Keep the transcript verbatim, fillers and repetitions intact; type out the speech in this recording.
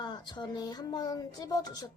전에 한번 찝어주셨.